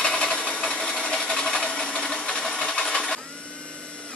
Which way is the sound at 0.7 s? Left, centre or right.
Centre.